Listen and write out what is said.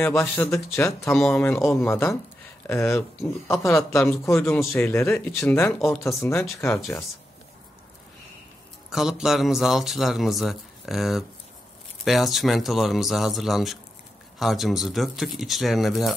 Başladıkça tamamen olmadan aparatlarımızı koyduğumuz şeyleri içinden ortasından çıkaracağız. Kalıplarımızı, alçılarımızı, beyaz çimentolarımızı hazırlanmış harcımızı döktük. İçlerine birer